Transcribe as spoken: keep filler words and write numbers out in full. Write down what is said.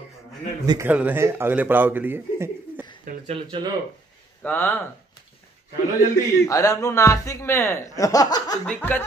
निकल रहे हैं अगले पड़ाव के लिए। चलो चलो चलो। कहाँ? चलो जल्दी। अरे हम लोग नासिक में हैं, तो दिक्कत।